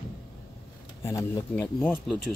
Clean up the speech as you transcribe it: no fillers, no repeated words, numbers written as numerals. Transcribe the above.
And I'm looking at more Bluetooth.